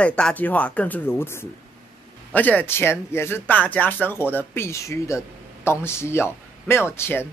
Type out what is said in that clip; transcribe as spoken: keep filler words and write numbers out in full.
大计划更是如此。而且钱也是大家生活的必须的东西哦，没有钱。